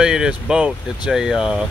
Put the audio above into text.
Show you this boat. It's a